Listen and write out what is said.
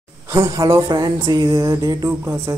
Hello friends, இது டே 2 process.